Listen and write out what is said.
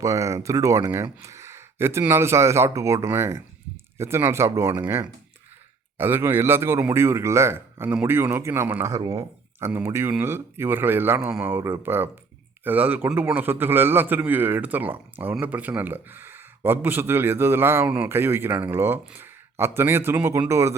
திருடுவானுங்க. எத்தனை நாள் சாப்பிட்டு போட்டுமே, எத்தனை நாள் சாப்பிடுவானுங்க? அதற்கும் எல்லாத்துக்கும் ஒரு முடிவு இருக்குல்ல. அந்த முடிவை நோக்கி நாம் நகர்வோம். அந்த முடிவினில் இவர்களை எல்லாம் நாம் ஒரு ஏதாவது கொண்டு போன சொத்துக்களை எல்லாம் திரும்பி எடுத்துடலாம். அது ஒன்றும் பிரச்சனை இல்லை. வக்பு சொத்துக்கள் எது எதெல்லாம் அவனு கை வைக்கிறானுங்களோ அத்தனையும் திரும்ப கொண்டு வரது.